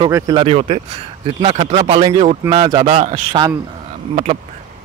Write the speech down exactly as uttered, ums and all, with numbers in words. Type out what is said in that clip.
के खिलाड़ी होते, जितना खतरा पालेंगे उतना ज़्यादा शान मतलब।